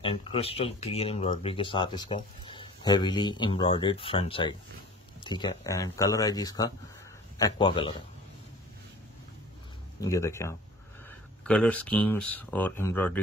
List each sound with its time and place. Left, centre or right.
0.0 s speech: centre
9.9 s speech: centre